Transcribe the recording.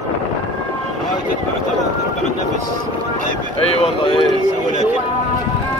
هاي تتبع النفس الطيبة. اي والله اي. سوي الأكل.